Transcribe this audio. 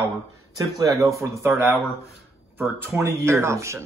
Typically, I go for the third hour for 20 years.